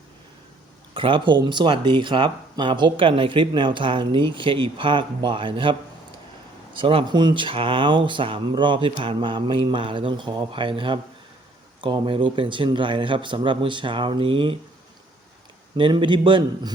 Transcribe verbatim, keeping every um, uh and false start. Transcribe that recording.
ครับผมสวัสดีครับ มาพบกันในคลิปแนวทางนิเคอิภาคบ่ายนะครับ สำหรับหุ้นเช้า สาม รอบที่ผ่านมาไม่มาเลยต้องขออภัยนะครับ ก็ไม่รู้เป็นเช่นไรนะครับสำหรับเมื่อเช้านี้ เน้นไปที่เบิ้ล